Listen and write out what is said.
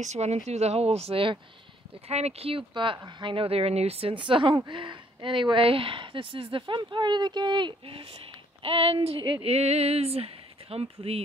Running through the holes there. They're kind of cute, but I know they're a nuisance. So anyway, this is the front part of the gate, and it is complete.